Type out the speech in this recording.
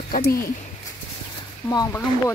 ก็นี่ มองไปข้างบน